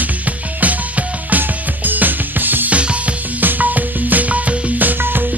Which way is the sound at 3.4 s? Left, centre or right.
Right.